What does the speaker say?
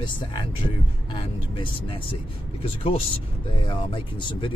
Mr. Andrew and Miss Nessie, because of course they are making some videos.